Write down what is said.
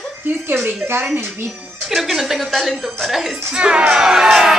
Tienes que brincar en el beat. Creo que no tengo talento para esto.